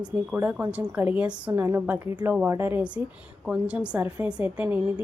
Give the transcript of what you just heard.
కూడా కొంచెం కడిగేస్తున్నాను. బకెట్లో వాటర్ వేసి కొంచెం సర్ఫేస్ అయితే నేను ఇది.